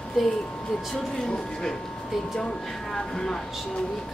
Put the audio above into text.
The children, they don't have much. You know, we